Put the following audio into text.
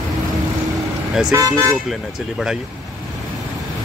ऐसे ही दूर रोक लेना। चलिए बढ़ाइए।